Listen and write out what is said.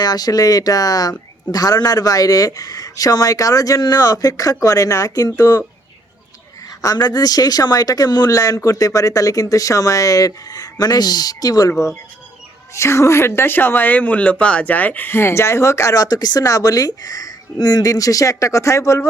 আসলে এটা ধারণার বাইরে। সময় কারোর জন্য অপেক্ষা করে না, কিন্তু আমরা যদি সেই সময়টাকে মূল্যায়ন করতে পারি তাহলে কিন্তু সময়ের মানে কি বলবো, সময়েরটা সময়ে মূল্য পাওয়া যায়। হ্যাঁ। যাই হোক, আর অত কিছু না বলি, দিন শেষে একটা কথাই বলবো।